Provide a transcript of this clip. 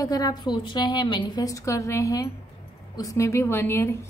अगर आप सोच रहे हैं, मैनिफेस्ट कर रहे हैं, उसमें भी 1 ईयर।